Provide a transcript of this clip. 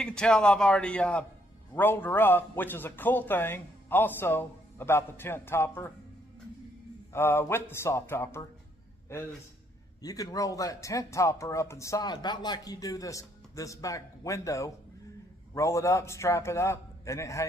You can tell I've already rolled her up, which is a cool thing also about the tent topper with the Softopper, is you can roll that tent topper up inside about like you do this back window. Roll it up, strap it up, and it